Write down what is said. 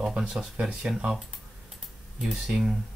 Open source version of using